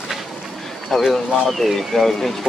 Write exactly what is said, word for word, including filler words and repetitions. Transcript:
ថាវាមិនមកទេឃើញ។